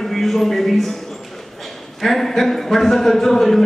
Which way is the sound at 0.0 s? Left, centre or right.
Centre.